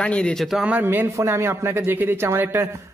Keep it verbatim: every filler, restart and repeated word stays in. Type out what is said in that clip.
জানিয়ে দিয়েছে। তো আমার মেন ফোনে আমি আপনাকে দেখিয়ে দিচ্ছি, আমার একটা।